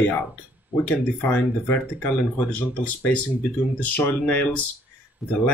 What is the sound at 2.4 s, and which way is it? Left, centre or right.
Speech, left.